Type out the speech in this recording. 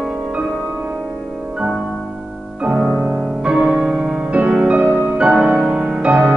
(no speech)